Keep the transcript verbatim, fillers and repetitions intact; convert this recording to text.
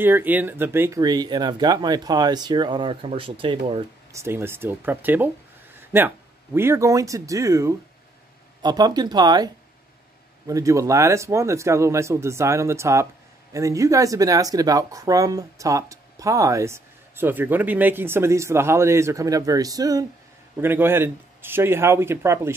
Here in the bakery, and I've got my pies here on our commercial table, our stainless steel prep table. Now, we are going to do a pumpkin pie. We're gonna do a lattice one that's got a little nice little design on the top. And then you guys have been asking about crumb-topped pies. So if you're gonna be making some of these for the holidays or coming up very soon, we're gonna go ahead and show you how we can properly